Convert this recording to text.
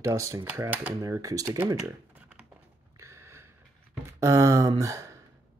Dust and crap in their acoustic imager.